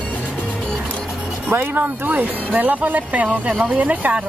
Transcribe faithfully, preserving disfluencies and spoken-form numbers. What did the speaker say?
Why you don't do it? Vela por el espejo, que no viene carro.